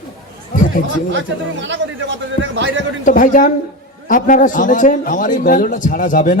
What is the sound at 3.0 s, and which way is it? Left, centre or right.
A man's voice, left.